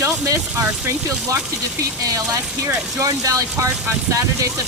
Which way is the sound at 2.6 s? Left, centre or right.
Right.